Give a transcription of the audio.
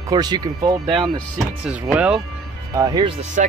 Of course, you can fold down the seats as well. Here's the second.